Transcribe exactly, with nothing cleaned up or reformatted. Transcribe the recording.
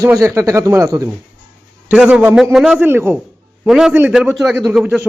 মাসে একটা টাকা তোমার হাতত দিব, ঠিক আছে বাবা? ম- মনে আছিল নি? কও, মনে আছিল নি দেড় বছর আগে দুর্গাপূজার সময়?